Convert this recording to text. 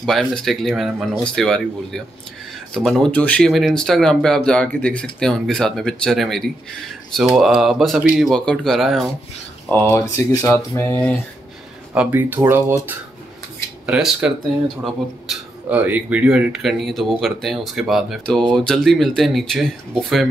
Bye mistakenly मैंने मनोज तिवारी बोल दिया, तो मनोज जोशी है मेरे इंस्टाग्राम पे, आप जाके देख सकते हैं, उनके साथ में पिक्चर है मेरी। सो बस अभी वर्कआउट कर आया हूँ और इसी के साथ में अभी थोड़ा बहुत रेस्ट करते हैं, थोड़ा बहुत एक वीडियो एडिट करनी है तो वो करते हैं, उसके बाद में तो जल्दी मिलते हैं नीचे बुफे।